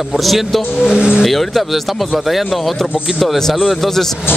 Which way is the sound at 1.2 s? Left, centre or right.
Centre.